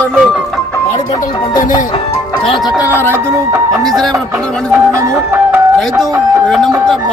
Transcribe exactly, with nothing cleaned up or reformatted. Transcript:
పాడి పంటలు పంటనే చాలా చక్కగా రైతులు పండిస్తేనే మనం పంటలు పండించుకుంటున్నాము. రైతు వెన్నెముక.